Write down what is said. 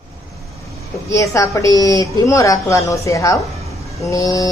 તો ગેસ આપણે ધીમો રાખવાનો છે હાવ ને.